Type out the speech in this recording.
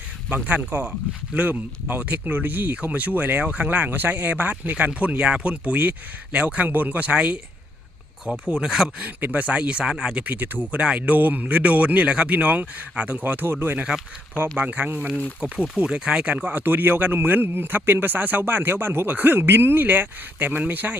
บางท่านก็เริ่มเอาเทคโนโลยีเข้ามาช่วยแล้ว ข้างล่างก็ใช้แอร์บัสในการพ่นยาพ่นปุ๋ย แล้วข้างบนก็ใช้ ขอพูดนะครับ เป็นภาษาอีสานอาจจะผิดจะถูกก็ได้โดมหรือโดรนนี่แหละครับพี่น้องต้องขอโทษด้วยนะครับ เพราะบางครั้งมันก็พูดคล้ายๆกันก็เอาตัวเดียวกันเหมือนถ้าเป็นภาษาชาวบ้านแถวบ้านผมก็เครื่องบินนี่แหละ แต่มันไม่ใช่